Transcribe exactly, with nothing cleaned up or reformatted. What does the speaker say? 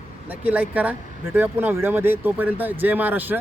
नक्की लाईक करा. भेटूया पुन्हा व्हिडिओमध्ये, तोपर्यंत जय महाराष्ट्र.